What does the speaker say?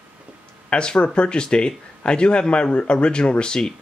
As for a purchase date, I do have my original receipt.